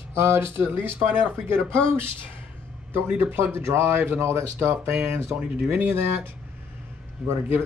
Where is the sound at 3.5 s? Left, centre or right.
Right.